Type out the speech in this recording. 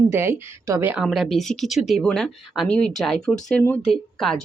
দেয়, তবে আমরা বেশি কিছু দেবো না। আমি ওই ড্রাই ফ্রুটসের মধ্যে কাজু।